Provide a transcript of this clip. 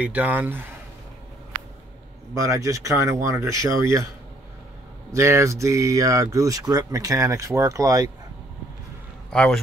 Done, but I just kind of wanted to show you. There's the Goosegrip Mechanics work light. I was